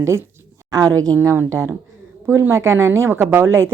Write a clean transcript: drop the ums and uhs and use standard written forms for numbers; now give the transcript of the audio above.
ఆరోగ్యంగా ఉంటారు. పూల్ మఖానాన్ని ఒక బౌల్లో అయితే